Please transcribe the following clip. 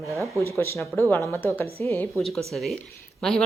కదా, పూజకు వచ్చినప్పుడు వాళ్ళమ్మతో కలిసి పూజకు వస్తుంది. మహి.